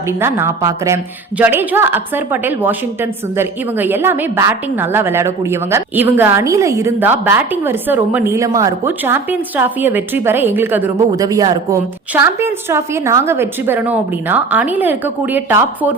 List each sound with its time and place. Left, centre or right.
0.2 s a woman's voice: centre